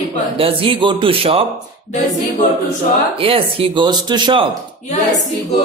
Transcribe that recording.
Does he go to shop? Does he go to shop? Yes, he goes to shop. Yes, he goes.